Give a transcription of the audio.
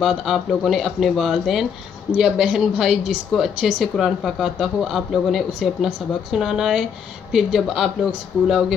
बाद आप लोगों ने अपने वालिदैन या बहन भाई जिसको अच्छे से कुरान पाक आता हो, आप लोगों ने उसे अपना सबक सुनाना है। फिर जब आप लोग स्कूल आओगे।